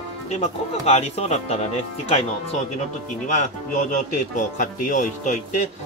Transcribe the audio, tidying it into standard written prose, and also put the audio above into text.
で、まあ、効果がありそうだったらね、次回の掃除の時には、養生テープを買って用意しといて、